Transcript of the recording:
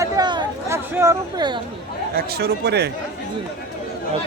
100 রুপে। 100-র উপরে।